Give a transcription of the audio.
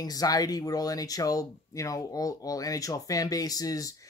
Anxiety with all NHL, you know, all NHL fan bases.